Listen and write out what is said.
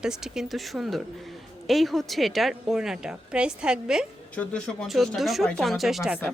কিন্তু সুন্দর। এই হচ্ছে এটার ওড়নাটা। প্রাইস থাকবে 1450 টাকা। 1450 টাকা।